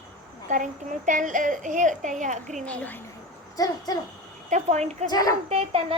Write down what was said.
कारण की मग त्या हे त्या ह्या green. Hello hello, चलो चलो. त्या पॉईंट कसं मग ते त्यांना.